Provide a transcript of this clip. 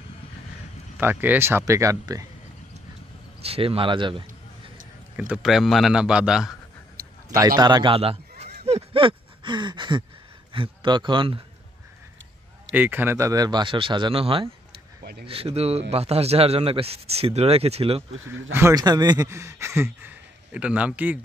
তাকে সাপে কাটবে, সে মারা যাবে। কিন্তু প্রেম মানে না বাধা, তাই তারা গাদা। তখন এইখানে তাদের বাসর সাজানো হয়। শুধু বাতাস যাওয়ার জন্য একটা ছিদ্র রেখেছিল, ওইটা নিয়ে। এটার নাম কি?